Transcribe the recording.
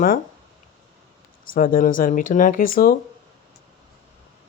સ્વાદ અનુસાર મીઠું નાખીશું.